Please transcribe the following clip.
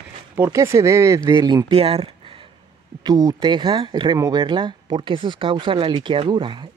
¿Por qué se debe de limpiar tu teja, removerla? Porque eso causa la liqueadura.